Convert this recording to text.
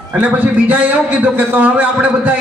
એટલે પછી બીજાએ એવું કીધું કે તો હવે આપણે બધા.